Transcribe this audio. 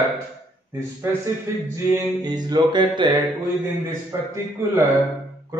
The specific gene is located within this particular.